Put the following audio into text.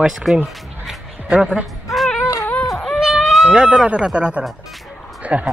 Ice cream. Tara, tara. Nga, tara, tara, tara, tara.